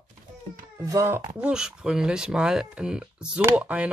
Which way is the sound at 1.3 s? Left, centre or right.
Centre.